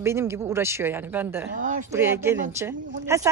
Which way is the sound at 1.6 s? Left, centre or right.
Right.